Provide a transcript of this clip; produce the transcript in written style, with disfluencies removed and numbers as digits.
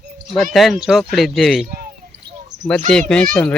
બધાને ચોપડી દેવી, બધી ભેંસો.